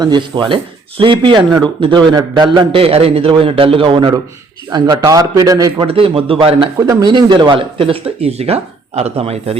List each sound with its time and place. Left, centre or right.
0.0 s a man's voice: centre